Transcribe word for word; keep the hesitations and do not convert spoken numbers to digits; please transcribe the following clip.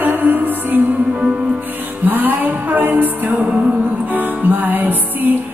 Sing, my friends told my.